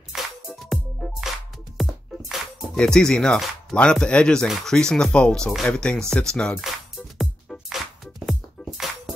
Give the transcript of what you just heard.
It's easy enough. Line up the edges and creasing the fold so everything sits snug.